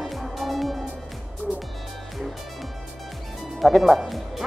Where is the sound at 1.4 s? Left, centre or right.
Centre.